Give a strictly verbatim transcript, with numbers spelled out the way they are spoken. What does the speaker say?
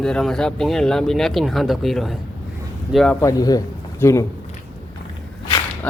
અંદર આમાં સાપટિંગ લાંબી નાખીને હાંધો કર્યો છે. જો આ બાજુ છે જૂનું.